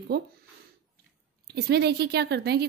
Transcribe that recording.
को। इसमें देखिए क्या करते हैं कि।